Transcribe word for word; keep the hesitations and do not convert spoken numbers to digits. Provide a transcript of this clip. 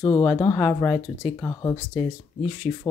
So I don't have right to take her upstairs. If she fall.